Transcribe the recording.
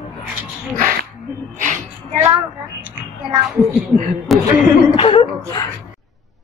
ច្រឡំច្រឡំ។